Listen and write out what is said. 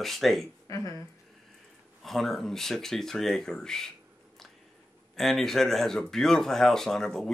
Estate, 163 acres. And he said it has a beautiful house on it, but we